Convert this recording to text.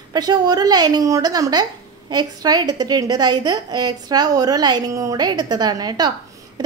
പക്ഷേ ഓരോ ലൈനിങ്ങും കൂടെ നമ്മുടെ എക്സ്ട്രാ എടുത്തിട്ടുണ്ട്. അതായത് എക്സ്ട്രാ ഓരോ ലൈനിങ്ങും കൂടെ എടുത്തതാണ് കേട്ടോ.